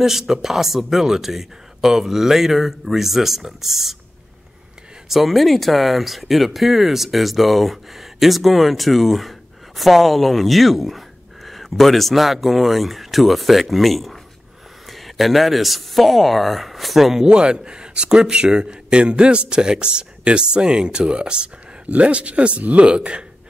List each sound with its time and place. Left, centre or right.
0.0 s speech: centre
5.1 s speech: centre
17.3 s speech: centre